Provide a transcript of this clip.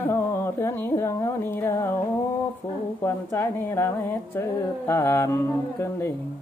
ꞌHọt ꞌhướn ꞌnị ꞌhướng ꞌháu ꞌnị đaư, phủ quan ꞌchái ꞌnị đa ꞌmá ꞌchớ tản ꞌcợn đê.